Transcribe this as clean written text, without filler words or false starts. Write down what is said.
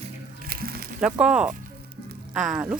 แล้วก็ ลูก